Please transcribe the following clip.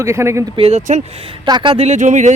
এখানে কিন্তু পেয়ে যাচ্ছেন। টাকা দিলে জমি।